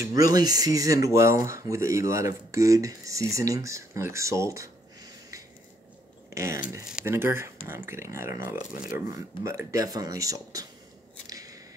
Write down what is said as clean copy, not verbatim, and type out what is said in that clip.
Really seasoned well with a lot of good seasonings like salt and vinegar. I'm kidding, I don't know about vinegar, but definitely salt.